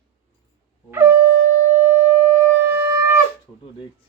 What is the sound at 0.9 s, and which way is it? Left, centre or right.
Shofar, centre.